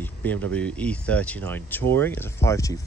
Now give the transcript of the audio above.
BMW E39 Touring. It's a 525.